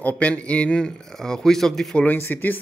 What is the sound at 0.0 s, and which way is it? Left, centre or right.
Speech, left.